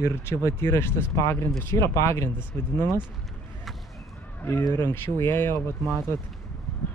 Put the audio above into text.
Ir čia vat yra šitas pagrindas, čia yra pagrindas vadinamas. Ir anksčiau ėjo, vat matot,